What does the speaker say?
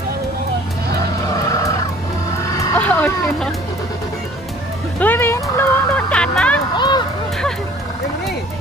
โอ้ย เฮ้ยวินระวังโดนกัดนะ เอ็มนี่